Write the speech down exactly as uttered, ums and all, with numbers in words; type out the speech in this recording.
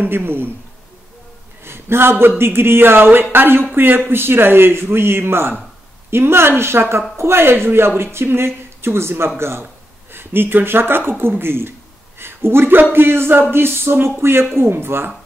Undi muntu. Ntabwo degree yawe ariyo ukwiye gushyira hejuru y'Imana. Imana ishaka kuba hejuru ya buri kimwe cy'ubuzima bwawe. Nicyo nshaka kukubwira. Uburyo bwiza bw'isomo ukwiye kumva.